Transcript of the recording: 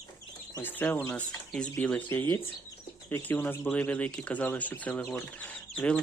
Ось це у нас із білих яєць, які у нас були великі, казали, що це легорн.